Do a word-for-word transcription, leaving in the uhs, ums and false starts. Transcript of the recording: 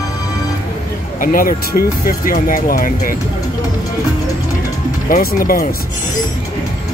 Another two fifty on that line hit. Bonus in the bonus.